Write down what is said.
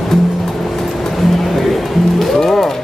So.